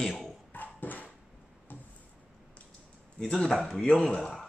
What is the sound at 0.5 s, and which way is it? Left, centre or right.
Dog, left.